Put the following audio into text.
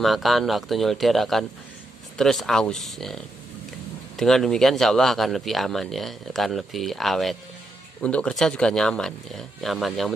Makan, waktu nyolder akan terus aus ya. Dengan demikian insya Allah akan lebih aman ya, akan lebih awet. Untuk kerja juga nyaman ya, nyaman. Yang